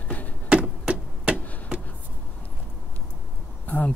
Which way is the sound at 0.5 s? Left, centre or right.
Centre.